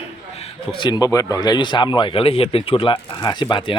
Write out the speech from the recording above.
ลูกชิ้นบ่เบิดดอกเหลืออยู่300ก็เลยเฮ็ดเป็นชุดละ50 บาทตินะ